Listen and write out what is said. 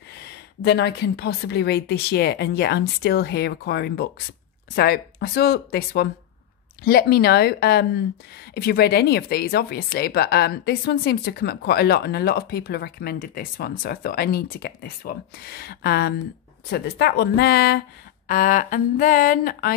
than I can possibly read this year, and yet I'm still here acquiring books. So I saw this one. Let me know if you've read any of these, obviously, but this one seems to come up quite a lot, and a lot of people have recommended this one, so I thought I need to get this one. So there's that one there. And then I